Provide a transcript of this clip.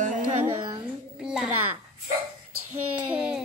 ထလိူင် ပလႃႇ ထႄႉ။